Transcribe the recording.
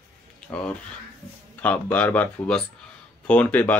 और बार बार बस फ़ोन पे बात।